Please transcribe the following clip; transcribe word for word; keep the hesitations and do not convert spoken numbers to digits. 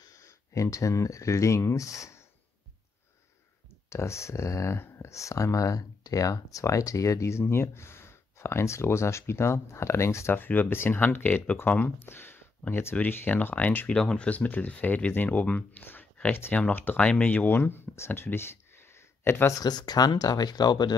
Hinten links. Das äh, ist einmal der zweite hier, diesen hier. Vereinsloser Spieler, hat allerdings dafür ein bisschen Handgeld bekommen. Und jetzt würde ich gerne noch einen Spieler holen fürs Mittelfeld. Wir sehen oben rechts, wir haben noch drei Millionen. Ist natürlich etwas riskant, aber ich glaube,